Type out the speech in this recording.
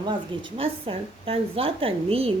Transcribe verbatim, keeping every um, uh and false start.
Vazgeçmezsen ben zaten neyin